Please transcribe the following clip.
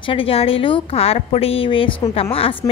పచ్చడి జాడీలు కారపొడి వేసుకుంటాము, ఆ స్మెల్.